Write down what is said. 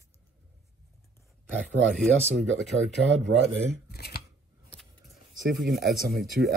Pack right here. So we've got the code card right there. See if we can add something to